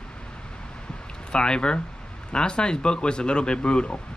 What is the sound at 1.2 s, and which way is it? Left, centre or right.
Speech, left.